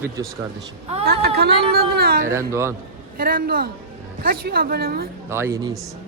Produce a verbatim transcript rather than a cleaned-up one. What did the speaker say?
Videosu kardeşim. Ha, kanalın adı ne abi? Eren Doğan. Eren Doğan. Kaç bir abone var? Daha yeniyiz.